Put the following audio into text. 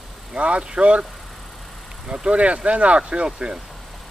Nāc šurp! No turienes nenāks vilciens.